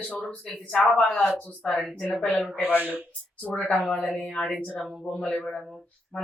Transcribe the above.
షోరూమ్స్కి వెళ్తే చాలా బాగా చూస్తారండి. చిన్నపిల్లలు ఉంటే వాళ్ళు చూడటం, వాళ్ళని ఆడించడము, బొమ్మలు ఇవ్వడము.